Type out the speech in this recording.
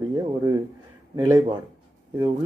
ஒரு நிலைப்பாடு. இது.